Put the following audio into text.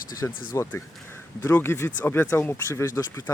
Tysięcy złotych. Drugi widz obiecał mu przywieźć do szpitala.